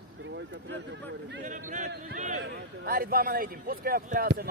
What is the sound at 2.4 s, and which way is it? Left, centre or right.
A man's voice, right.